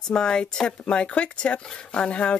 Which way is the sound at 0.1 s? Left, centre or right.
Centre.